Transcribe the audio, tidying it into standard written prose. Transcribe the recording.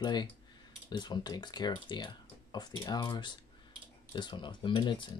This one takes care of the hours, this one of the minutes, and